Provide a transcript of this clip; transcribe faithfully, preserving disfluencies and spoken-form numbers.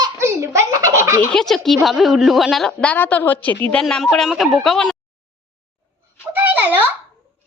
উল্লু বানায়া। দেখেছো কিভাবে উল্লু বানালো? দাঁড়া, তোর হচ্ছে। দিদার নাম করে আমাকে বোকা বানা। কোথায় গেল?